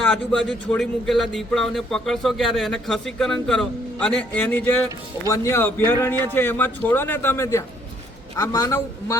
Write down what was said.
આજુબાજુ છોડી મૂકેલા દીપડાઓને પકડશો ક્યારે? એને ખસીકરણ કરો અને એની જે વન્ય અભયારણ્ય છે એમાં છોડો ને તમે ત્યાં. આ માનવ.